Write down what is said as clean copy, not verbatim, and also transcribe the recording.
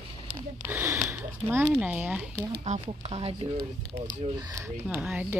Mana ya yang avocado? Nggak ada.